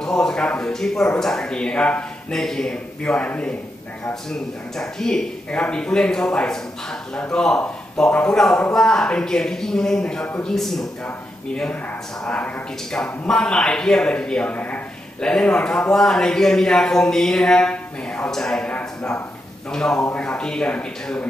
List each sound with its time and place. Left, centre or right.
0.0 s speech: centre
2.3 s speech: centre; by 3.5 s left
4.0 s a man's voice: centre
12.9 s a man's voice: centre; by 14.8 s left
15.1 s speech: centre
19.7 s speech: centre